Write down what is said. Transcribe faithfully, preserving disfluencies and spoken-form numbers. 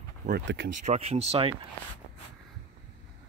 We're at the construction site.